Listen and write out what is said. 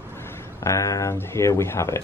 And here we have it.